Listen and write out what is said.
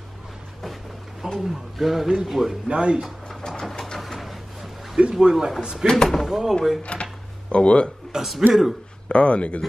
Oh my God, this boy nice. This boy like a spittle in the hallway. Oh what? A spittle. Oh, niggas.